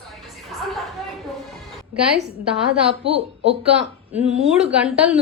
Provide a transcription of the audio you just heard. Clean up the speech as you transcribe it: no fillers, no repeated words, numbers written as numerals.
Guys, దాదాపు ఒక 3 గంటల.